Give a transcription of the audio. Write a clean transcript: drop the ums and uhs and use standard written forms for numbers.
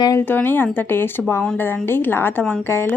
వంకాయలతోని అంత టేస్ట్ బాగుండదండి. లేత వంకాయలు.